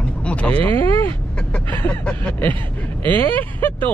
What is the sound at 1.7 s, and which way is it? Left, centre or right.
Speech, left.